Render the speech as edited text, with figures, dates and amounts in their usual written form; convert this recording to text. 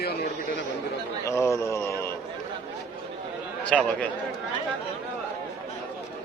ನೋಡ್ಬಿಟ್ಟೆ ಬಂದಿರೋದು. ಹೌದು ಹೌದು ಹೌದು. ಚಾ ಬಗ್ಗೆ.